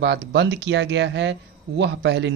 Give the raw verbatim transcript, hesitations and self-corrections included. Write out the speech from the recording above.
बाद बंद किया गया है वह पहले।